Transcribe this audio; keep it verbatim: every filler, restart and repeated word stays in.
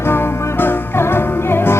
Робив востаннє.